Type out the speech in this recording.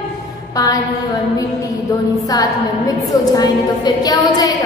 पानी और मिट्टी दोनों साथ में मिक्स हो जाएंगे तो फिर क्या हो जाएगा?